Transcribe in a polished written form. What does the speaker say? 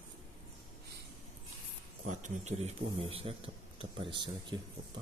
4 mentorias por mês. Será que tá aparecendo aqui? Opa.